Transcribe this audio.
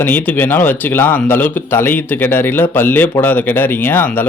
ஈத்துக்கு வேணாலும் வச்சுக்கலாம். அந்த அளவுக்கு தலையீத்து கிடாரியில் பல்லே போடாத கிடாரிங்க. அந்த அளவுக்கு.